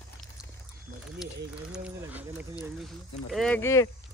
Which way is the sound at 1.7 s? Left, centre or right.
Centre.